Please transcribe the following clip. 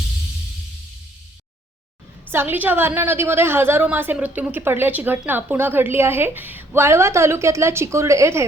सांगलीच्या वारणा नदीमध्ये हजारो मासे मृत्युमुखी पडल्याची घटना पुन्हा घडली आहे. वाळवा तालुक्यातल्या चिकुर्डे येथे.